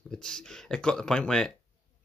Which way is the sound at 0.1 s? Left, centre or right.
Centre.